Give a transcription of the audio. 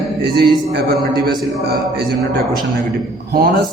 এই যে is affirmative আছে, এই জন্য tag question negative. Honest.